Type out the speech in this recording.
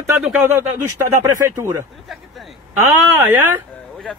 Tá no carro da prefeitura. E o que é que tem? Ah, é? É, hoje é.